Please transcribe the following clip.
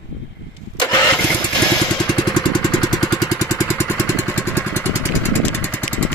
(no speech)